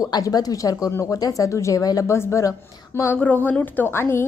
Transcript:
अजिबात विचार करू नको त्याचा, तू जेवायला बस बरं. मग रोहन उठतो आणि.